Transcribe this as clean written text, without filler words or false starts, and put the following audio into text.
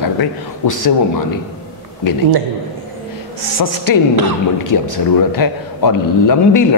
करते हैं, उससे वो मानेंगे नहीं। सस्टेन मूवमेंट की अब ज़रूरत है और लंबी।